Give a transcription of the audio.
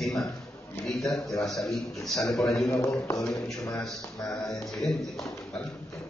Encima grita, te va a salir, sale por allí una voz doble mucho más estridente, ¿vale?